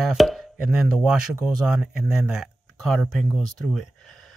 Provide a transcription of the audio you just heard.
And then the washer goes on, and then that cotter pin goes through it.